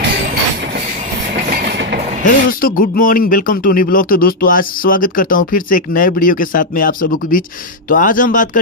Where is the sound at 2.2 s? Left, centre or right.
Left.